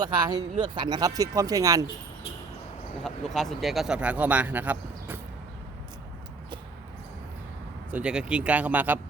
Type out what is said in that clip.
ราคาให้เลือกสรรนะครับเช็คความใช้งาน นะครับ ลูกค้าสนใจก็สอบถามเข้ามานะครับ สนใจก็กิ้งกลางเข้ามาครับ